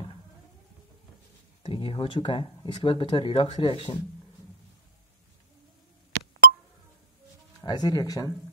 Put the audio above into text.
तो ये हो चुका है। इसके बाद बचा रिडॉक्स रिएक्शन। ऐसी रिएक्शन।